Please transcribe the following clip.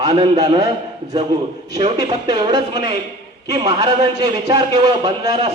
आनंदानं जगू. शेवटी फक्त एवढंच म्हणेल की महाराजांचे विचार केवळ बंजारा.